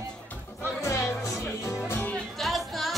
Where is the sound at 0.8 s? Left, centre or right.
Left.